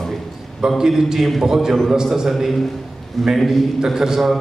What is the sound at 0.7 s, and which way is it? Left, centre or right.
A man's voice, centre.